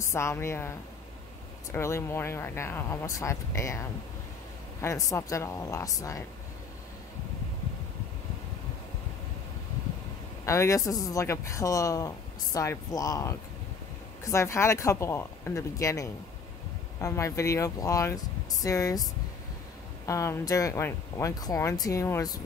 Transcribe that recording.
Insomnia. It's early morning right now, almost 5 a.m. I hadn't slept at all last night. I guess this is like a pillow side vlog, because I've had a couple in the beginning of my video blog series. During when quarantine was